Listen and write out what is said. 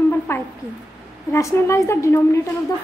Number 5 की। Rationalize the denominator of the